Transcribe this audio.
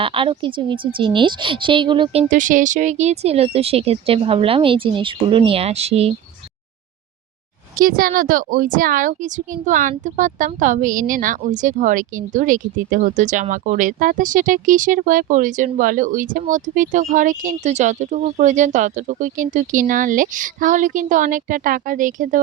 আরও কিছু কিছু জিনিস, সেইগুলো কিন্তু শেষ হয়ে গিয়েছিল। তো সেক্ষেত্রে ভাবলাম এই জিনিসগুলো নিয়ে আসি। কি জানো তো, ওই যে আরও কিছু কিন্তু আনতে পারতাম, তবে এনে না ওই যে ঘরে কিন্তু রেখে দিতে হতো জমা করে, তাতে সেটা কিসের ভয় প্রয়োজন বলো? ওই যে মধ্যবিত্ত ঘরে কিন্তু যতটুকু প্রয়োজন ততটুকুই কিন্তু কিনে আনলে তাহলে কিন্তু অনেকটা টাকা রেখে দেওয়া।